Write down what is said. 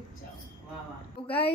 वाह वाह।